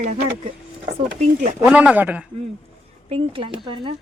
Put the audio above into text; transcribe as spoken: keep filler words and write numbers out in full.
அழகாக இருக்குது. ஸோ பிங்க்ல. ஒன்று ஒன்றா காட்டுங்க. ம், பிங்க்ல இங்கே பாருங்க.